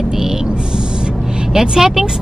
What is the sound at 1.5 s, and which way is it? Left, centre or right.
Speech, centre.